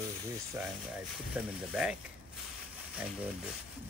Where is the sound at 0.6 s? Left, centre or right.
Centre.